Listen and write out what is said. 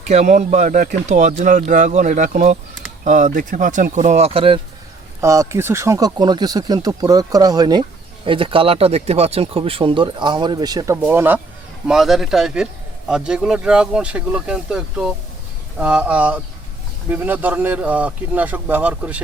কেমন, বা এটা কিন্তু অরিজিনাল ড্রাগন, এটা কোনো দেখতে পাচ্ছেন কোনো আকারের কিছু সংখ্যক কোনো কিছু কিন্তু প্রয়োগ করা হয়নি। এই যে কালারটা দেখতে পাচ্ছেন খুবই সুন্দর, আহামরি বেশি একটা বড় না, মাঝারি টাইপের। আর যেগুলো ড্রাগন সেগুলো কিন্তু একটু বিভিন্ন ধরনের কীটনাশক ব্যবহার করে।